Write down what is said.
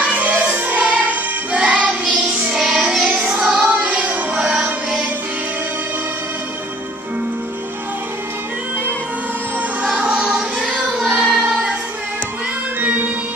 To spare. Let me share this whole new world with you. A whole new world. That's where we'll be.